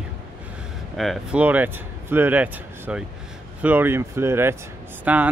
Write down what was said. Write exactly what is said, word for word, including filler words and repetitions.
Uh, Floret, Fleuret, sorry, Florian Fleuret stand.